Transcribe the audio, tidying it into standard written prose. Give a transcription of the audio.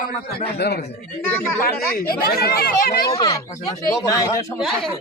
এটা কি পানি? না, এটা সমস্যা।